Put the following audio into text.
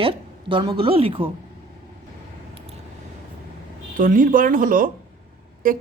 এর ধর্মগুলো লিখো। তো নির্ভরণ হলো।